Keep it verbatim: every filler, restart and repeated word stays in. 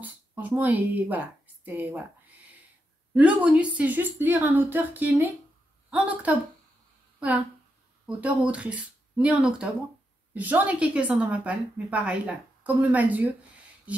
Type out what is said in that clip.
Franchement, et voilà, c'était... Voilà. Le bonus, c'est juste lire un auteur qui est né en octobre. Voilà, auteur ou autrice, né en octobre. J'en ai quelques-uns dans ma palle, mais pareil, là, comme le Malzieu,